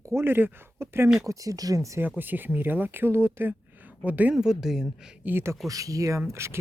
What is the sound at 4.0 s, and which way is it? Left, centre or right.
Speech, centre.